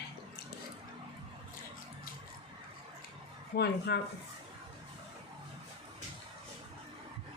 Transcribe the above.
ฮ้อนคัก